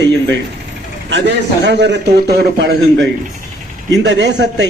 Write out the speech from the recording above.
செய்யுங்கள். அதே சகோதரத்துவத்தோடு பழகுங்கள். இந்த தேசத்தை.